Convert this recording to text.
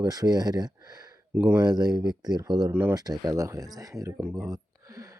শুয়ে হেরে ঘুমায় যায়, ওই ব্যক্তির ফজর নামাজটাই কাজা হয়ে যায়। এরকম বহুত।